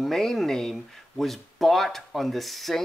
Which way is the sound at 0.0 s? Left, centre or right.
Centre.